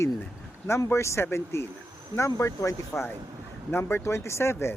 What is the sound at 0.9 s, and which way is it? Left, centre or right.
Speech, left.